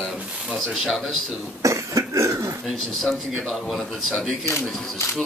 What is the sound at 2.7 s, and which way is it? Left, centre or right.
Speech, centre.